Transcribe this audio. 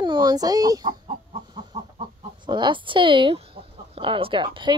Onesie. So that's two. Oh, it's got poo.